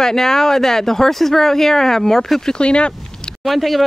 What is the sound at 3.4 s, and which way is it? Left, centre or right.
Speech, centre.